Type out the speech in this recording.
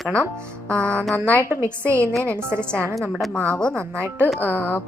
നന്നായിട്ട് മിക്സ് ചെയ്യുന്നതിനനുസരിച്ചാണ് നമ്മുടെ മാവ് നന്നായിട്ട്